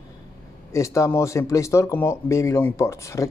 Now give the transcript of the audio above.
Estamos en Play Store como Babylon Imports.